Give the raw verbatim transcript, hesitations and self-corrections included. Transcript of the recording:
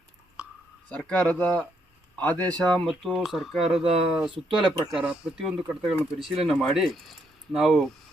ಸರ್ಕಾರದ ಆದೇಶ ಮತ್ತು ಸರ್ಕಾರದ ಸುತ್ತೋಲೆ ಪ್ರಕಾರ ಪ್ರತಿಯೊಂದು ಕಡತಗಳನ್ನು ಪರಿಶೀಲನೆ ಮಾಡಿ ನಾವು.